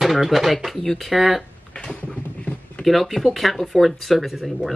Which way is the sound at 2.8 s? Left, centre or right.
Centre.